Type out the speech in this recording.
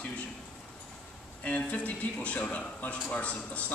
And 50 people showed up, much to our astonishment.